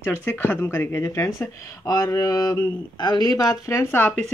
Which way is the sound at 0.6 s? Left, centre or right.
Left.